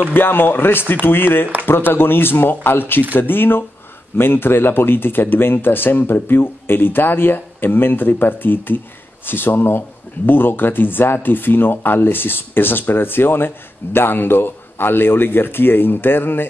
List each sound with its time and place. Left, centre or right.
0.1 s speech: left